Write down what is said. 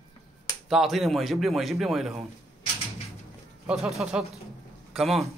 تعطيني مي، جيب لي مي، جيب لي مي لهون. حط حط حط حط كمان.